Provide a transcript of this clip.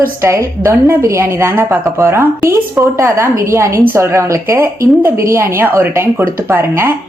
Style தொன்னை biryani தாங்க பார்க்க போறோம். பீஸ் போட்டாதான் பிரியாணின்னு சொல்றவங்களுக்கு இந்த பிரியாணியை ஒரு டைம் கொடுத்து பாருங்க.